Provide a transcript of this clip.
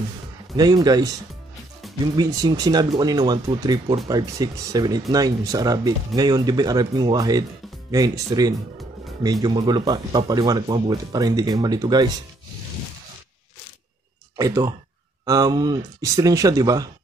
Ngayon guys, yung sinabi ko kanina 1, 2, 3, 4, 5, 6, 7, 8, 9 yung sa Arabic. Ngayon, di ba yung Arabic yung wahid? Ngayon, isrin. Medyo magulo pa. Ipapaliwanag ko mabuti para hindi kayo malito guys. Ito. Isrin siya, di ba?